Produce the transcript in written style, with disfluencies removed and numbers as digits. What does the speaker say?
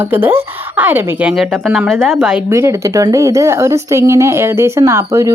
നമുക്കിത് ആരംഭിക്കാം കേട്ടോ. അപ്പം നമ്മളിതാ വൈറ്റ് ബീഡ് എടുത്തിട്ടുണ്ട്. ഇത് ഒരു സ്ട്രിങ്ങിന് ഏകദേശം 40 രൂപ.